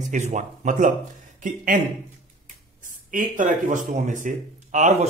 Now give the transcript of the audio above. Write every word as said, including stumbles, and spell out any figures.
Is one. मतलब कि n एक तरह की वस्तुओं में से r।